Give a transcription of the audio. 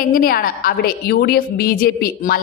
എങ്ങനെയാണ് അവിടെ UDF BJP?